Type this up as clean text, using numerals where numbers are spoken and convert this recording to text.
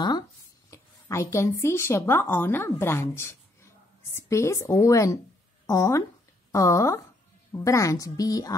I can see Sheba on a branch. Space ON, on a branch.